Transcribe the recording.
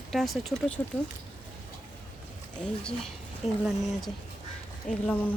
একটা আছে ছোট ছোট, এই যে এগুলা নিয়ে যায়, এগুলো মনে।